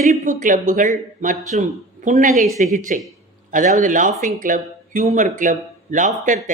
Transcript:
சிரிப்பு கிளப்புகள் மற்றும் புன்னகை சிகிச்சை, அதாவது லாஃபிங் club, humour club, laughter.